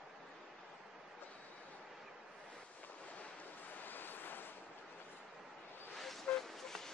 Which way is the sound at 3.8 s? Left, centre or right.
Left.